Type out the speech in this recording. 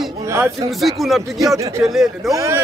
Ati mziki unapigia watu kelele na wewe.